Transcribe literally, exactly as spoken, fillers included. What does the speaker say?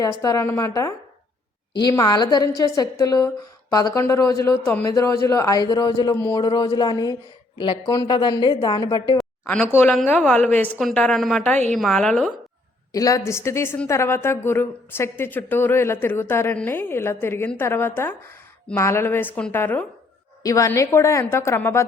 చేస్తారనమాట. ఈ మాల ధరించే శక్తులు పదకొండు రోజులు, తొమ్మిది రోజులు, ఐదు రోజులు, మూడు రోజులు అని లెక్క ఉంటుందండి. దాన్ని బట్టి అనుకూలంగా వాళ్ళు వేసుకుంటారనమాట ఈ మాలలు. ఇలా దిష్టి తీసిన తర్వాత గురు శక్తి చుట్టూరు ఇలా తిరుగుతారండి. ఇలా తిరిగిన తర్వాత మాలలు వేసుకుంటారు. ఇవన్నీ కూడా ఎంతో క్రమబద్ధ.